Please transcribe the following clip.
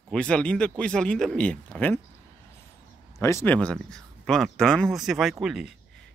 Coisa linda, coisa linda mesmo, tá vendo? É isso mesmo, meus amigos. Plantando, você vai colher.